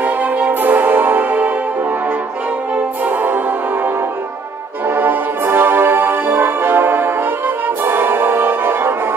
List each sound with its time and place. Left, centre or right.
0.0 s music: right
2.7 s music: right